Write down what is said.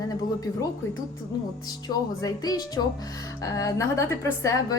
Не було півроку, і тут, ну, от з чого зайти, щоб нагадати про себе.